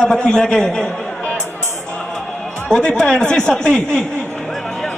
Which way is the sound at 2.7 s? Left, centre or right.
Centre.